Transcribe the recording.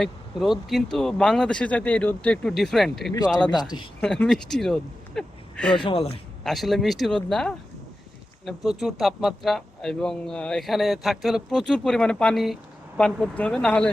রোদ কিন্তু বাংলাদেশে চাইতে এই রোদটা একটু ডিফারেন্ট, একটু আলাদা। মিষ্টি রোদ, রসমালাই। আসলে মিষ্টি রোদ না, মানে প্রচুর তাপমাত্রা এবং এখানে থাকতে হলে প্রচুর পরিমাণে পানি পান করতে হবে, না হলে।